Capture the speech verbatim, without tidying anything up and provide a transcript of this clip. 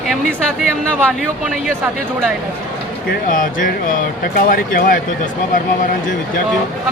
એમની સાથે એમના વાલીઓ પણ અહીંયા સાથે જોડાયેલા છે. કે અ, જે અ, ટકાવારી કહેવાય તો દસમા બારમા વાળા જે વિદ્યાર્થીઓ.